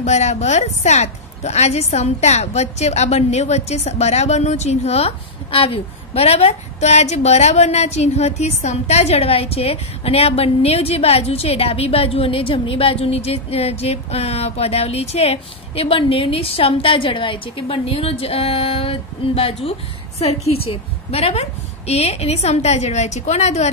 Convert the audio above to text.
બરાબર 7. તો આ જે સમતા વચ્ચે, આ બંને વચ્ચે બરાબરનું ચિહ્ન આવ્યું, બરાબર? તો આ જે બરાબરના ચિહ્નથી સમતા જળવાય છે અને આ બંને જે બાજુ છે, ડાબી બાજુ અને જમણી બાજુની જે પદાવલી છે, એ બંનેની ક્ષમતા જળવાય છે કે બંનેનો બાજુ સરખી છે, બરાબર? એની ક્ષમતા જળવાય છે. કોના દ્વારા?